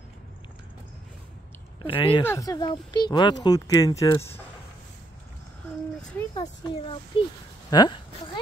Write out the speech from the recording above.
Misschien was er wel Piet. Wat goed, kindjes. Misschien was hier wel Piet. Hè?